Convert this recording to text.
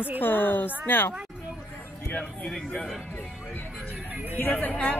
Closed now. You didn't go. He doesn't have.